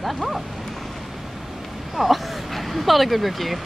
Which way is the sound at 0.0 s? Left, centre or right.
Centre.